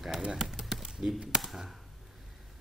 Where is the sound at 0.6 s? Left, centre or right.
Centre.